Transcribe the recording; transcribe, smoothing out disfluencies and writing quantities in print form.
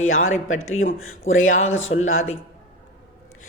யாரை பற்றியும் குறையாக சொல்லாதே.